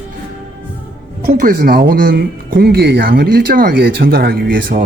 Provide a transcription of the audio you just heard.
콤프에서 나오는 공기의 양을 일정하게 전달하기 위해서.